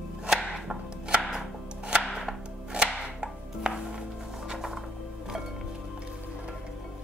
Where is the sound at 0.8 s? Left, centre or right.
Right.